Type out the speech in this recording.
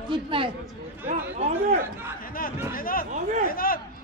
Gitme. Ya abi. Kenan, Kenan. Abi. Kenan.